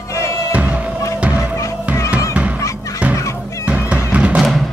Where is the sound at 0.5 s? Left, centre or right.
Right.